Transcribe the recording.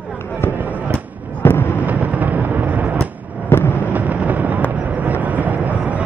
(no speech)